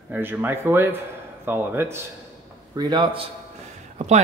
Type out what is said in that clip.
There's your microwave with all of its readouts.